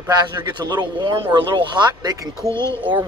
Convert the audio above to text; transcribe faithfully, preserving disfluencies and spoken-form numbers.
The passenger gets a little warm or a little hot, they can cool or